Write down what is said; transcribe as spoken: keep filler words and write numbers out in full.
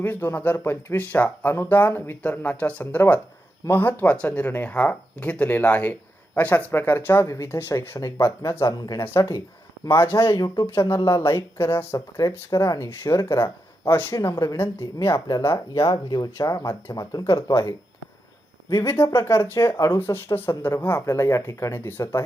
दोन हजार पंचवीसच्या अनुदान वितरणाच्या संदर्भात महत्त्वाचा निर्णय हा घेतलेला आहे. अशाच प्रकारच्या विविध शैक्षणिक बातम्या जाणून घेण्यासाठी माझ्या या यूट्यूब चॅनलला लाईक करा, सबस्क्राईब्स करा आणि शेअर करा, अशी नम्र विनंती मी आपल्याला या व्हिडिओच्या माध्यमातून करतो आहे. विविध प्रकारचे अडुसष्ट संदर्भ आपल्याला या ठिकाणी दिसत आहे.